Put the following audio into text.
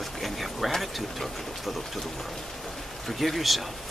And have gratitude to the world. Forgive yourself.